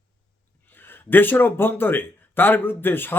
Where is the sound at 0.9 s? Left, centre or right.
Left.